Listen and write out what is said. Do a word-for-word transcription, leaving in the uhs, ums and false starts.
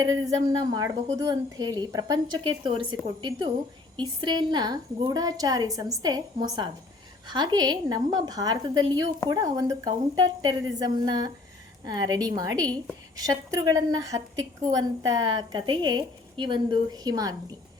ಟೆರರಿಸಮ್ನ ಮಾಡಬಹುದು ಅಂತ ಹೇಳಿ ಪ್ರಪಂಚಕ್ಕೆ ತೋರಿಸಿಕೊಟ್ಟಿದ್ದು ಇಸ್ರೇಲ್ನ ಗೂಢಾಚಾರಿ ಸಂಸ್ಥೆ ಮೊಸಾದ್. ಹಾಗೆ ನಮ್ಮ ಭಾರತದಲ್ಲಿಯೂ ಕೂಡ ಒಂದು ಕೌಂಟರ್ ಟೆರರಿಸಮ್ನ ರೆಡಿ ಮಾಡಿ ಶತ್ರುಗಳನ್ನು ಹತ್ತಿಕ್ಕುವಂಥ ಕಥೆಯೇ ಈ ಒಂದು ಹಿಮಾಗ್ನಿ.